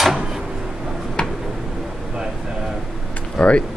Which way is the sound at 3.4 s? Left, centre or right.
Left.